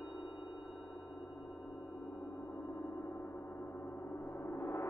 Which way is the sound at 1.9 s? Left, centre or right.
Left.